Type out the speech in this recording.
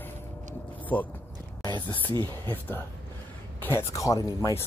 Fuck. I have to see if the cat's caught any mice.